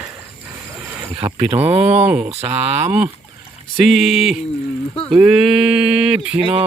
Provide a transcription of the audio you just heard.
นี่ครับพี่น้อง สาม สี่ ปื๊ด พี่น้